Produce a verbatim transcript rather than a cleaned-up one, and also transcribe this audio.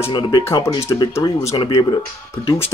You know, the big companies, the big three, was gonna be able to produce.